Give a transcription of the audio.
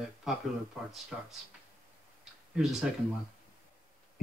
Popular part starts. Here's the second one.